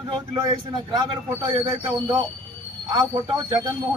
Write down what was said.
జ్యోతిలో వేసిన gravel photo ఏదైతే ఉందో ఆ ఫోటో జగన్మోహన్.